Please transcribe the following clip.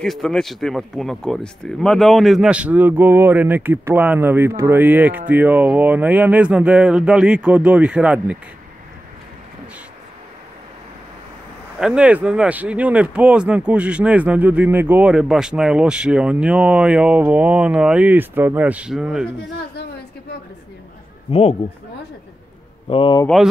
Isto nećete imat puno koristi. Mada oni, znaš, govore neki planovi, projekti, ovo, ono. Ja ne znam da li iko od ovih radnik. A ne znam, znaš, i nju ne poznam, kužiš, ne znam, ljudi ne govore baš najlošije o njoj, ovo, ono, a isto, znaš. Možete nas Domovinski pokret snimati. Mogu. Možete. A